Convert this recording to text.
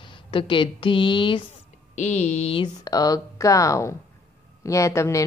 તો કે "This is a cow." અહીંયા તમને.